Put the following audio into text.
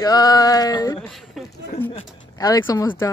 God. Alex almost died.